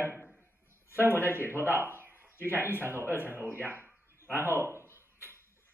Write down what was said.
声闻的解脱道就像一层楼、二层楼一样，然后。